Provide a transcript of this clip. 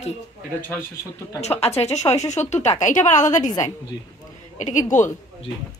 কি? এটা 670 টাকা। আচ্ছা, এটা 670 টাকা। এটা আবার আলাদা ডিজাইন। জি। এটা কি গোল? জি।